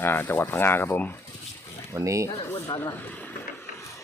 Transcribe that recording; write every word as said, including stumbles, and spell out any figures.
อ่าจังหวัดพังงาครับผม วันนี้ อ้วนตันนะ